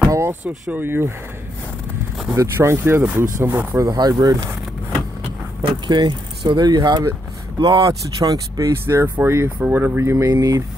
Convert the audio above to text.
I'll also show you the trunk here, the blue symbol for the hybrid. Okay, so there you have it. Lots of trunk space there for you for whatever you may need.